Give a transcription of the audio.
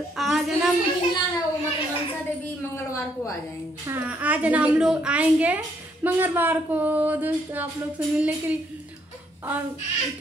आज है ना मिलना है वो मतलब मनसा देवी मंगलवार को आ जाएंगे। हाँ आज है ना हम लोग आएंगे मंगलवार को दोस्त आप लोग से मिलने के लिए। और।